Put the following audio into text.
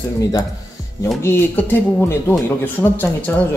있습니다. 여기 끝에 부분에도 이렇게 수납장이 짜여져.